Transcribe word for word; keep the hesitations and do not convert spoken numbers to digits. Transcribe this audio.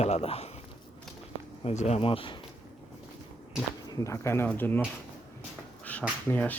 আলাদা। ওই যে আমার ঢাকায় নেওয়ার জন্য শাক নিয়ে আসি।